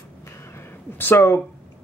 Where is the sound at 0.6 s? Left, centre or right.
Left.